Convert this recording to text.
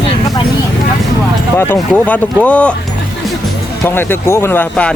ปาท่องโก๋ ปาท่องโก๋ ท่องได้แต่โก๋เพิ่นว่าปลา